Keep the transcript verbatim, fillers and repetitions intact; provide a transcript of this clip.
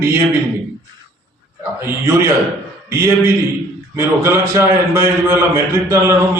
డిఏపిది మీకు ఈ యూరియా డిఏపిది మీరు ఒక లక్ష ఎనభై ఐదు వేల మెట్రిక్ టన్నులను.